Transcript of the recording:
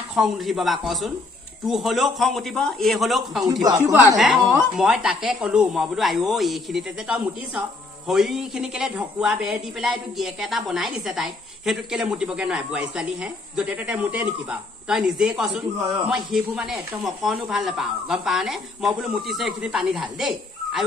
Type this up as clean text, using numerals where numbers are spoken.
খং উঠিব বা কচোন? তোৰ হলেও খং উঠিব, এই হলেও খং উঠিব। মই তাকে কলো, মই বোলো আইঅ এইখিনিতে যে তই মুতিছ, সেইখিনি কেলে ঢকুৱা বেৰ দি পেলাই এইটো গিয়েকে এটা বনাই দিছে তাই, সেইটোত কেলে মুতিবগে নোৱাৰে বোৱাৰী ছোৱালী হে, য'তে ত'তে মুতে নেকি বাৰু? তই নিজেই কচোন। মই সেইবোৰ মানে একদম অকণো ভাল নাপাওঁ, গম পাৱানে? মই বোলো মুতিছ, এইখিনি পানী ঢাল দেই।